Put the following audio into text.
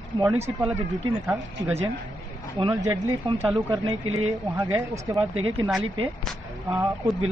Morning shift वाला जो duty में था गजेंद्र, उन्होंने जेडली पंप चालू करने के लिए वहाँ गए। उसके बाद देखे कि नाली पे।